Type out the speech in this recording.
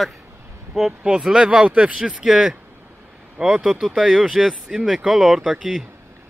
Pozlewał te wszystkie. O, to tutaj już jest inny kolor, taki.